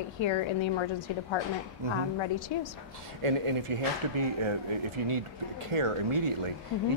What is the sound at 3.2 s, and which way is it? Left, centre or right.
Speech, right.